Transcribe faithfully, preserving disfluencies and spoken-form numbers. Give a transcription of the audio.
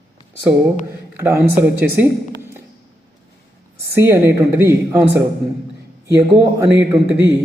So ఇక్కడ answer వచ్చేసి C అనేటువంటిది ఆన్సర్ అవుతుంది. ఎగో అనేటువంటిది.